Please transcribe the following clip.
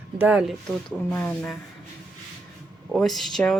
Далі тут у мене ось ще.